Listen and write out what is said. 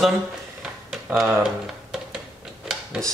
This